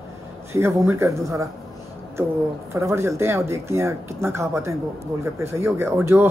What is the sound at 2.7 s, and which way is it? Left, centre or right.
Speech, centre.